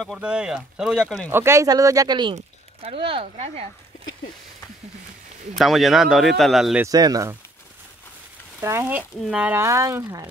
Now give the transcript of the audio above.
Me acordé de ella. Saludos, Jacqueline. Ok, saludos, Jacqueline. Saludos, gracias. Estamos llenando ahorita la lecena. Traje naranja.